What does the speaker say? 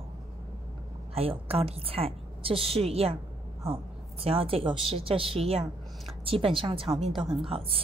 还有高丽菜，这四样，只要这四样，基本上炒面都很好吃。